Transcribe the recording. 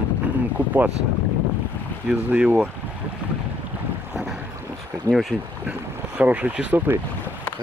Купаться из-за его, так сказать, не очень хорошей чистоты.